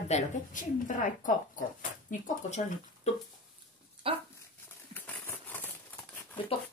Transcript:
Che c'entra il cocco? Il cocco c'è tutto. Ah. Detto.